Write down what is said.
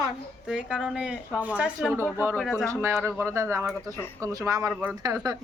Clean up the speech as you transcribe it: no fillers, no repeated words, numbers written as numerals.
তো এই কারণে চাইছিলাম বোরখা পরে যাম। কোনো সময় ওর বড় দাদা, আমার কত কোনো সময় আমার বড় দাদা।